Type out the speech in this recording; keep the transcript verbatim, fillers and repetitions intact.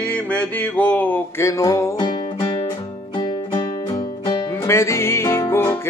Y me digo que no, me digo que